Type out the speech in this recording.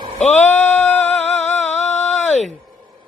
Oy!